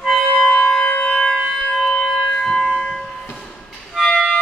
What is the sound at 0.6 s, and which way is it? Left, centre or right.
Siren, centre.